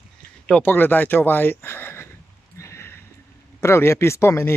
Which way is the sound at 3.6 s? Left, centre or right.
Left.